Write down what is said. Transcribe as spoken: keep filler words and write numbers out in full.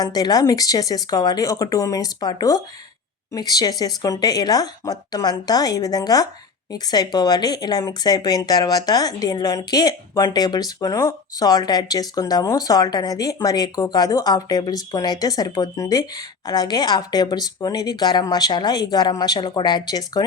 అంత ఇలా మిక్స్ చేసేసుకోవాలి. ఒక టూ మినిట్స్ పాటు మిక్స్ చేసేసుకుంటే ఇలా మొత్తం అంతా ఈ విధంగా మిక్స్ అయిపోవాలి. ఇలా మిక్స్ అయిపోయిన తర్వాత దీనిలోనికి one table spoon salt add చేసుకుందాము. సాల్ట్ అనేది మరి ఎక్కువ కాదు, half table spoon అయితే సరిపోతుంది. అలాగే half table spoon ఇది గరం మసాలా, ఈ గరం మసాలా కూడా యాడ్ చేసుకొని.